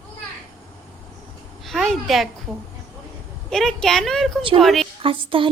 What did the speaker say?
High দেখো, এরা কেন এরকম করে? আজ তাহলে।